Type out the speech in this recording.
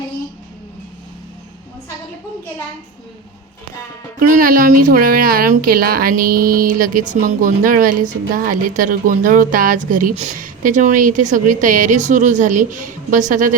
मग सागरला फोन केला. इकडून आलो आम्ही, थोडा वेळ आराम केला आणि लगेच मग गोंधळवालेसुद्धा आले. तर गोंधळ होता आज घरी, त्याच्यामुळे इथे सगळी तयारी सुरू झाली. बस आता.